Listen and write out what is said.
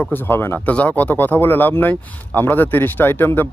কিছু হবে না। তো যা হোক, কত কথা বলে লাভ নাই। আমরা যে 30টা আইটেম।